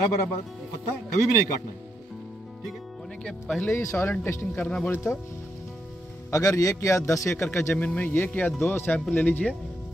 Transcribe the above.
बराबर पत्ता कभी भी नहीं काटना है, ठीक है। होने के पहले ही soil and testing करना बोले तो अगर 1 या 10 एकड़ का जमीन में 1 या 2 सैंपल ले लीजिए।